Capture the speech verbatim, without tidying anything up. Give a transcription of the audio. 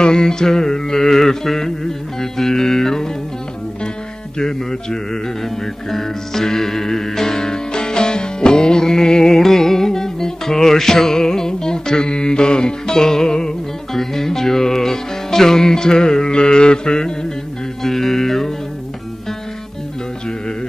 Can telef ediyor gene Acem kızı. Urnurun kaş altından bakınca can telef ediyor ilacem.